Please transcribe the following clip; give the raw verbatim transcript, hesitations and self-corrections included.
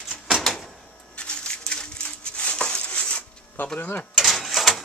Pop it in there.